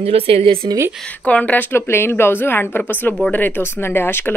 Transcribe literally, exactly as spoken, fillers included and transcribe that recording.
ఇందులో సేల్ చేసినవి. కాంట్రాస్ట్లో plain blouse, hand పర్పస్లో బోర్డర్ అయితే వస్తుందండి. Ash colour.